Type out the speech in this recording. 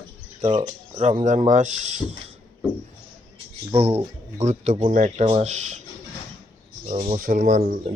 তো রমজান মাস বহু গুরুত্বপূর্ণ একটা মাস মুসলমান।